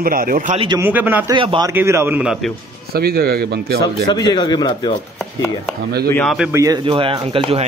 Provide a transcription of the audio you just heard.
बना रहे हो और खाली जम्मू के बनाते हो या बाहर के भी रावण बनाते हो? सभी जगह के बनते हैं। सभी जगह के बनाते हो आप, ठीक है। हमें तो यहाँ पे भैया जो है, अंकल जो है।